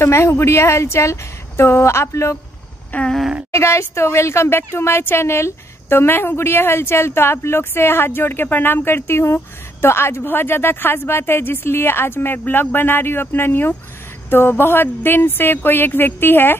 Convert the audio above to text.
तो मैं हूँ गुड़िया हलचल। तो आप लोग गाइस, तो welcome back to my channel. तो मैं हूँ गुड़िया हलचल। तो आप लोग से हाथ जोड़ के प्रणाम करती हूँ। तो आज बहुत ज़्यादा खास बात है जिसलिए आज मैं एक ब्लॉग बना रही हूँ अपना न्यू। तो बहुत दिन से कोई एक व्यक्ति है।